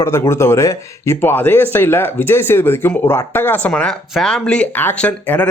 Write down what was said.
படத்தை கொடுத்தவர் இப்போ அதே ஸ்டைலில் விஜய் சேதுபதிக்கும் ஒரு அட்டகாசமான ஃபேமிலி ஆக்ஷன்.